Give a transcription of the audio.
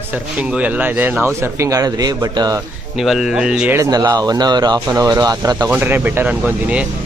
ಸರ್ಫಿಂಗು ಎಲ್ಲ ಇದೆ. ನಾವು ಸರ್ಫಿಂಗ್ ಆಡಿದ್ರಿ, ಬಟ್ ನೀವಲ್ಲಿ ಹೇಳಿದ್ನಲ್ಲ 1 hour half an ಅವರು ಆ ಥರ ತೊಗೊಂಡ್ರೆ ಬೆಟರ್ ಅನ್ಕೊತೀನಿ.